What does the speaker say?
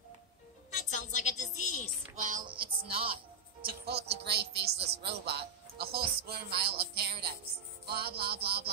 That sounds like a disease. Well, it's not. To quote the gray faceless robot, a whole square mile of paradise. Blah, blah, blah, blah.